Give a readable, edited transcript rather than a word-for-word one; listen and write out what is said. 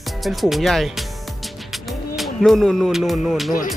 เป็นฝูงใหญ่ นู่นนู่นนู่นนู่นนู่นนู่น